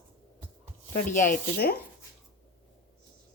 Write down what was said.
Ready ஆயிட்டுது.